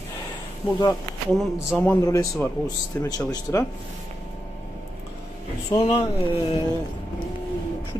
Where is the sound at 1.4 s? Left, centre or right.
Centre.